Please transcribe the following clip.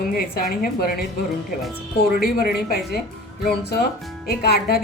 घ्यायचं आणि हे बरणीत भरून ठेवायचं. कोरडी बरणी पाहिजे. लोणचं एक 8-10.